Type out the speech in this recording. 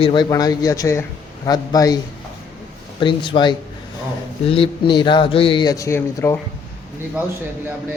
વીરભાઈ પણ આવી ગયા છે, રાજભાઈ, પ્રિન્સભાઈ. લિફ્ટની રાહ જોઈ રહ્યા છીએ મિત્રો. લિફ્ટ આવશે એટલે આપણે.